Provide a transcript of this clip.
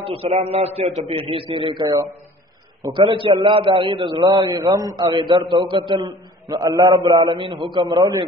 السلام ناشته او ته پیخي سیرې کړو. او کله چې الله دا غي د زړه غم هغه درد او قتل، نو الله رب العالمین حکم راولې.